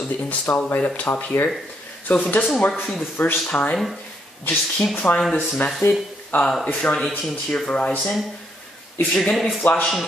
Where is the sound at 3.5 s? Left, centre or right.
Left.